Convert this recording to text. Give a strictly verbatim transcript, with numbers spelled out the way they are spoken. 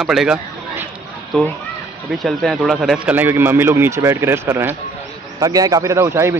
पड़ेगा। तो अभी चलते हैं, थोड़ा सा रेस्ट कर लें क्योंकि मम्मी लोग नीचे बैठ के रेस्ट कर रहे हैं, थक गए हैं काफ़ी ज़्यादा, ऊंचाई भी।